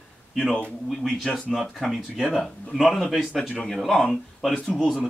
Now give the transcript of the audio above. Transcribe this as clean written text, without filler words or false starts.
You know, we just not coming together. Not on the basis that you don't get along, but it's two bulls in the